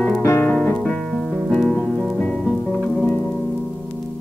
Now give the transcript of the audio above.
(no speech)